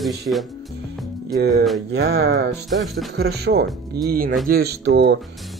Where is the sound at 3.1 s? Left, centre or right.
Right.